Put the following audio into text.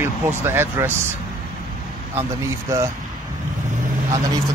We'll post the address underneath the